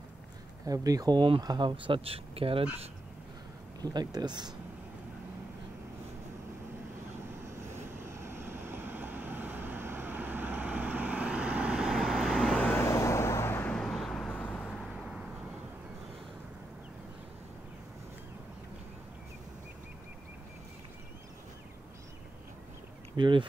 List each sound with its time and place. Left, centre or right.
0.7 s speech: right
1.4 s speech: right
3.8 s speech: right
7.4 s vehicle: right; by 12.5 s centre
12.5 s vehicle: centre
12.8 s vehicle: left
13.7 s vehicle: centre
23.1 s a sound: right